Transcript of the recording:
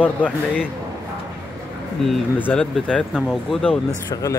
برضو إحنا إيه النزالات بتاعتنا موجودة والناس شغالة.